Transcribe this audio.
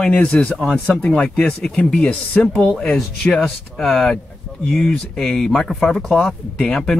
Point is on something like this, it can be as simple as just use a microfiber cloth, dampen